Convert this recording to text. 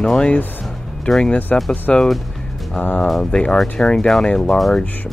Noise during this episode. They are tearing down a large